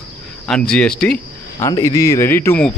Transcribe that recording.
And GST. And ఇది ready to move.